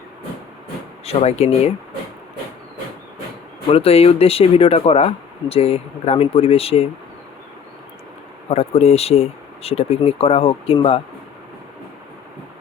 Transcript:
সবাইকে নিয়ে। মূলত এই উদ্দেশ্যে ভিডিওটা করা যে গ্রামীণ পরিবেশে হঠাৎ করে এসে সেটা পিকনিক করা হোক কিংবা।